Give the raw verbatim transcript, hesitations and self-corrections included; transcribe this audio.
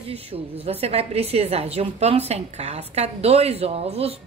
De churros, você vai precisar de um pão sem casca, dois ovos,